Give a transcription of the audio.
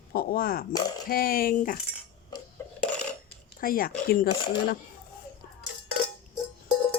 เพราะว่ามันแพงค่ะ ถ้าอยากกินก็ซื้อนะ